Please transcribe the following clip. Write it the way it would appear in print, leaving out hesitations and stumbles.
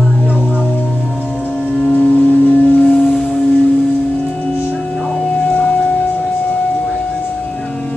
No, Sure, no. That's what I saw. Apparently.